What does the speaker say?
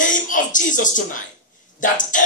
Name of Jesus tonight, that.